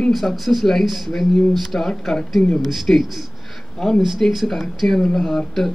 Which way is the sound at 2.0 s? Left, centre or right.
Centre.